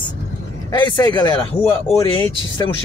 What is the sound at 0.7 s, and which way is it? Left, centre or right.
Speech, centre.